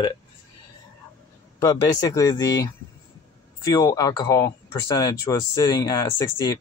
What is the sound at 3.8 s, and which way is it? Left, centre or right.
Speech, centre.